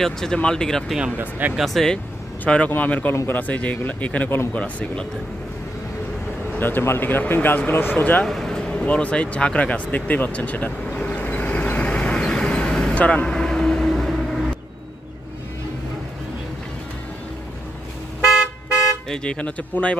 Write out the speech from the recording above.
হচ্ছে যে মাল্টিগ্রাফটিং আম গাছ, এক গাছে 6 রকম আমের কলম করা আছে। এই যে এগুলো এখানে কলম করা আছে এগুলাতে। এটা হচ্ছে মাল্টিগ্রাফটিং গাছগুলো সোজা বড় সাইজ ঝাঁকড়া গাছ, দেখতেই পাচ্ছেন সেটা। সরান। এই যে এখানে হচ্ছে পুনাই।